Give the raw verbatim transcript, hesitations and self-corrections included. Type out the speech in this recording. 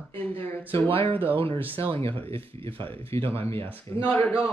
In there too. So why are the owners selling, if if if I, if you don't mind me asking? Not at all.